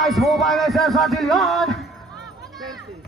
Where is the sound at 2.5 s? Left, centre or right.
Centre.